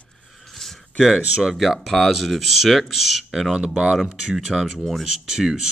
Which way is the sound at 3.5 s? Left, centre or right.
Centre.